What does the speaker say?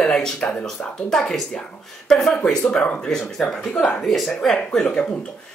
Laicità dello Stato, da cristiano. Per far questo però non devi essere un cristiano particolare, devi essere quello che appunto